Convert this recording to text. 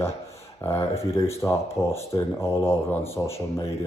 If you do start posting all over on social media.